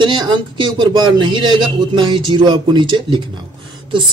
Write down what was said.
जितने अंक के ऊपर बार नहीं रहेगा उतना ही जीरो आपको नीचे लिखना हो। तो।